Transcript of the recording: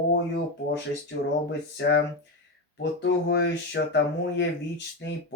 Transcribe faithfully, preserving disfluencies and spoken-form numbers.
Пошестю робиться потугою, що тамує вічний.